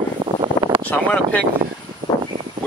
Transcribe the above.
So I'm going to pick